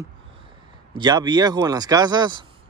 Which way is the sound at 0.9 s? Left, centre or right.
Centre.